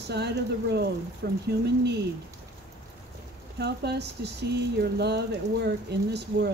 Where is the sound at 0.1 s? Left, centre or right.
Right.